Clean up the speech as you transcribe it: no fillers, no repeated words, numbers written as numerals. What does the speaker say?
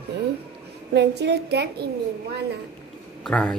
Pensil dan ini warna.